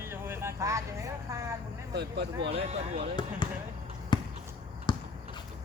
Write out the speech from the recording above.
ขาดยังไงก็ขาดมึง เปิดหัวเลยเปิดหัวเลย